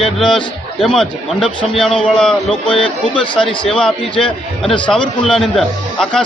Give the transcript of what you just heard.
Caterers તેમજ મંડપ સમિયાણોવાળા લોકોએ ખૂબ જ સારી સેવા આપી છે અને સાવરકુંડલાની અંદર આખા.